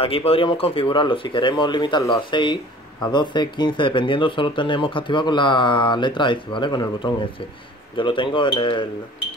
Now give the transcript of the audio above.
Aquí podríamos configurarlo, si queremos limitarlo a 6, a 12, 15, dependiendo, solo tenemos que activar con la letra S, ¿vale? Con el botón S. Yo lo tengo en el...